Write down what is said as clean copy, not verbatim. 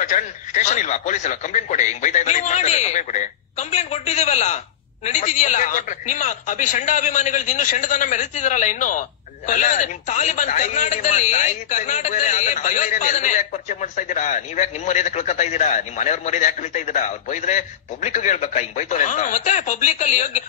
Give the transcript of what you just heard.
Station ಇಲ್ವಾ? Police ಇಲ್ಲ? Complaint ಕೊಡಿ. ಹಿಂಗ್ ಬೈತಾ ಇದ್ದಾರೆ, ನೀವು ಮಾಡಿ. ಕಂಪ್ಲೇಂಟ್ ಕೊಡಿ. ಕಂಪ್ಲೇಂಟ್ ಕೊಟ್ಟಿದ್ದೀವಲ್ಲ, ನಡೀತಿದೆಯಲ್ಲ. ನಿಮ್ಮ ಷಂಡ ಅಭಿಮಾನಿಗಳು ಇನ್ನು ಷಂಡತನ ಮೆರೆತಿದಾರಲ್ಲ ಇನ್ನು. ತಾಲಿಬಾನ್ ಕರ್ನಾಟಕದಲ್ಲಿ ಭಯೋತ್ಪಾದನೆ. ಯಾಕೆ ಪರಿಚಯ ಮಾಡಿಸ್ತಾ ಇದ್ದೀರಾ? ನೀವ್ ಯಾಕೆ ನಿಮ್ಮ ಮರ್ಯಾದೆ ಕಳ್ಕೊತಾ ಇದ್ದೀರಾ? ನಿಮ್ ಮನೆಯವ್ರ ಮರ್ಯಾದೆ ಯಾಕೆ ಕಳೀತಾ ಇದ್ದೀರಾ? ಅವ್ರು ಬೈದ್ರೆ ಪಬ್ಲಿಕ್ ಹೇಳ್ಬೇಕಾ ಹಿಂಗ್ ಬೈತವ್ರೆ ಅಂತ? ಮತ್ತೆ ಪಬ್ಲಿಕ್ ಅಲ್ಲಿ.